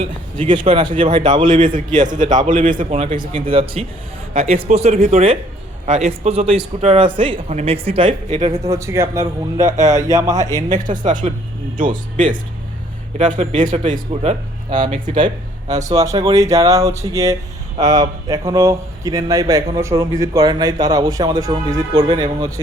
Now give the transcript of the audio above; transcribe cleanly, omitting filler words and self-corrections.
জিজ্ঞেস করেন আসে যে ভাই ডাবল এবিএস এর কী আছে, যে ডাবল এবিএস এর কোনো একটা কিছু কিনতে যাচ্ছি। এক্সপোসের ভিতরে এক্সপোজ যত স্কুটার আছে মানে মেক্সি টাইপ, এটার ভিতরে হচ্ছে কি আপনার হুন্ডা ইয়ামাহা এনম্যাক্সটা আসলে জোস, বেস্ট। এটা আসলে বেস্ট একটা স্কুটার মেক্সি টাইপ। সো আশা করি যারা হচ্ছে গিয়ে এখনও কিনেন নাই বা এখনও শোরুম ভিজিট করেন নাই, তারা অবশ্যই আমাদের শোরুম ভিজিট করবেন এবং হচ্ছে।